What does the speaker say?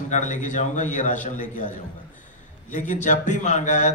Card लेके जाऊंगा, ये राशन लेके आ जाऊंगा। लेकिन जब भी मांगा है।